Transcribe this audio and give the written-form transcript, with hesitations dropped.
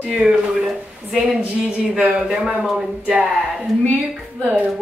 Dude, Zane and Gigi though, they're my mom and dad. Mook though,